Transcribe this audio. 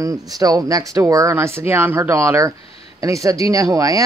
still next door. And I said, yeah, I'm her daughter. And he said, do you know who I